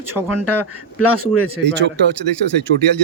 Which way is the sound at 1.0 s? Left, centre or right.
Right.